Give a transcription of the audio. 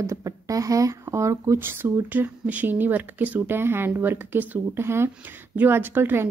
दुपट्टा है और कुछ सूट मशीनी वर्क के सूट हैं, हैंड वर्क के सूट हैं जो आजकल ट्रेंड।